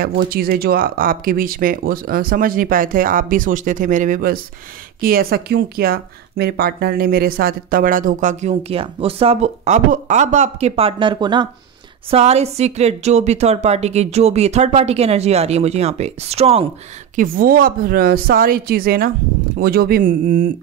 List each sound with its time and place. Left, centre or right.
0.2 s a woman's voice: right